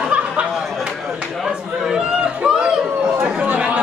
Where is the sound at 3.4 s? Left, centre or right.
Right.